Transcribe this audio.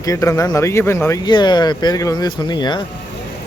கேட்டிருந்தேன். நிறைய பேர் நிறைய பேர்கள் வந்து சொன்னீங்க.